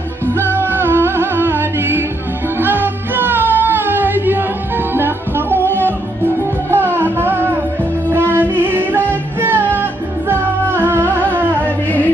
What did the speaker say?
Zawadi akaja na maua kaniletea zawadi.